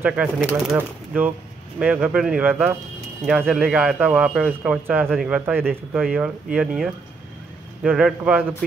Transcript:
बच्चा कैसे निकला था, जो मैं घर पे नहीं निकला था, जहाँ से लेके आया था वहाँ पे इसका बच्चा ऐसा निकला था। ये देख सकते हो, ये नहीं है जो रेड के पास।